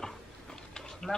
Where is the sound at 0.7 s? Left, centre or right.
Centre.